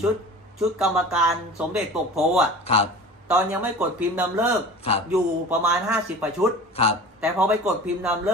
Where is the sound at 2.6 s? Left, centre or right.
Centre.